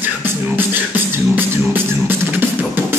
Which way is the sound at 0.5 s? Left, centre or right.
Right.